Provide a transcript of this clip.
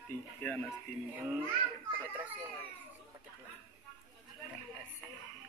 Tiga anak stimbel. Pakai tracing, paket 6.